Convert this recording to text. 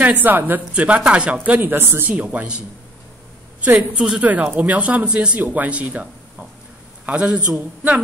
在知道你的嘴巴大小跟你的食性有关系，所以猪是对的哦。我描述它们之间是有关系的。好，这是猪。那。